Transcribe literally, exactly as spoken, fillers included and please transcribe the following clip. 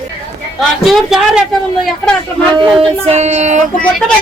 ఆ, చూడు దారి ఎక్కడ ఉందో, ఎక్కడ అసలు మనిషి ఉంటున్నా? ఒక బుట్ట.